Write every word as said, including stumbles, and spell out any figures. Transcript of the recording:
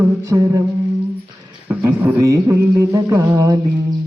గోచరం, విసిరి వెళ్ళిన గాలి.